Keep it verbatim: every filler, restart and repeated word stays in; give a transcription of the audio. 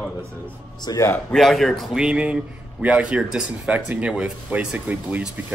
So yeah, we out here cleaning, we out here disinfecting it with basically bleach because.